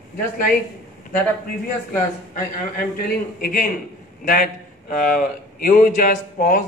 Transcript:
Just like that a previous class, I am telling again that you just pause.